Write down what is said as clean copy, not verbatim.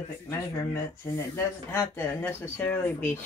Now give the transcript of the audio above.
Measurements, and it doesn't have to necessarily be